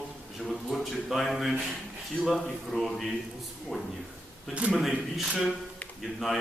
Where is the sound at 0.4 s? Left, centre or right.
Centre.